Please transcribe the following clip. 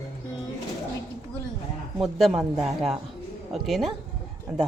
వీటికి పూలు. ముద్ద మందార. ఓకేనా?